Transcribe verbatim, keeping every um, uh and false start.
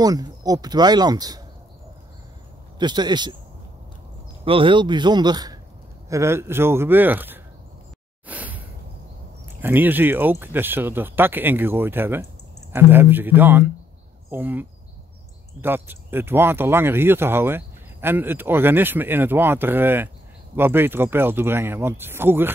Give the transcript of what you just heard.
Gewoon op het weiland. Dus dat is wel heel bijzonder dat dat zo gebeurt. En hier zie je ook dat ze er takken in gegooid hebben. En dat hebben ze gedaan om dat het water langer hier te houden en het organisme in het water eh, wat beter op peil te brengen. Want vroeger